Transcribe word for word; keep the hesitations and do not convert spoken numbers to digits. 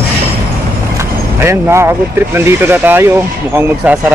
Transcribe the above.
Ayan mga ka-good trip, nandito na tayo. Mukhang magsasara.